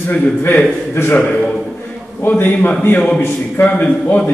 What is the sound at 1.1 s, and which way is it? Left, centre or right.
Speech, left.